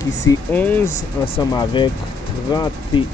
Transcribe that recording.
Ki se 11 ansanm avèk 31.